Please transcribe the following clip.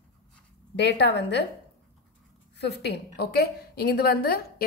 Data வந்து 15. Okay, இது வந்து.